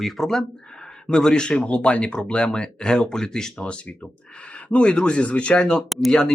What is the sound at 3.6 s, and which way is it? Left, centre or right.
Speech, left.